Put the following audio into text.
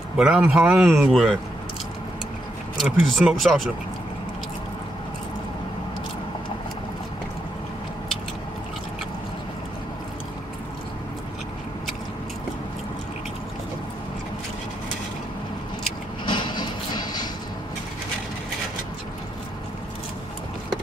But I'm hungry. A piece of smoked sausage.